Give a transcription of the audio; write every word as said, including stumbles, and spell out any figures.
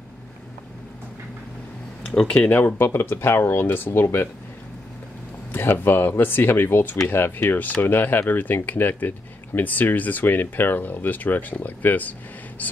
Okay, now we're bumping up the power on this a little bit. Have uh, let's see how many volts we have here. So now I have everything connected. I'm in series this way and in parallel this direction like this.